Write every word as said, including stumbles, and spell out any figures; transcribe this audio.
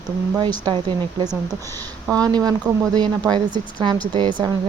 ತುಂಬ ಇಷ್ಟ ಆಯಿತು ಈ ನೆಕ್ಲೆಸ್ ಅಂತೂ. ನೀವು ಅನ್ಕೊಬೋದು, ಏನಪ್ಪ ಇದು ಸಿಕ್ಸ್ ಗ್ರಾಮ್ಸ್ ಇದೆ, ಸೆವೆನ್.